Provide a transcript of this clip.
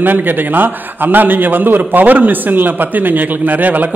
என்னன்னு கேட்டிங்கன்னா, அண்ணா நீங்கள் வந்து ஒரு பவர் மிஷினில் பற்றி நீங்கள் எங்களுக்கு நிறைய விளக்கம்.